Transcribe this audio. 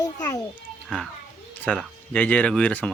हां, चला, जय जय रघुवीर समर्थ.